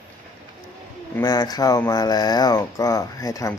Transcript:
เมื่อเข้ามาแล้วก็ให้ทำ